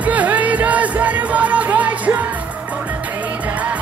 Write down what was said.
Haters, that motivation.